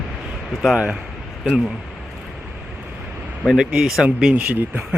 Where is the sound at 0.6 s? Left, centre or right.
Centre.